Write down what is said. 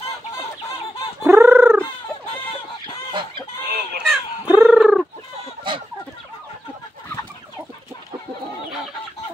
(no speech)